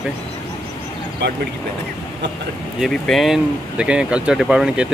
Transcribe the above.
Department की pen है। ये भी पेन देखें, कल्चर डिपार्टमेंट कहते।